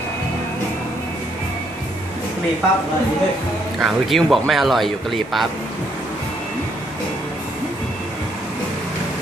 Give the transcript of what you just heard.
กะหรี่ปั๊บอะไรดีเฮ้ย เมื่อกี้มึงบอกไม่อร่อยอยู่กะหรี่ปั๊บ